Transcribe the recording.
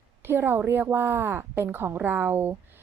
ที่เราเรียกว่าเป็นของเรา